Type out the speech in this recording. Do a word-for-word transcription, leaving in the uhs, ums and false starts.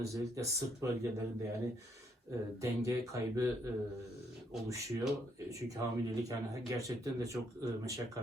Özellikle sırt bölgelerinde yani e, denge kaybı e, oluşuyor. E, Çünkü hamilelik yani gerçekten de çok e, meşakkatli.